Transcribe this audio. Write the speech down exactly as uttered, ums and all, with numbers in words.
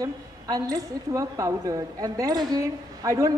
Unless it were powdered. And there again, I don't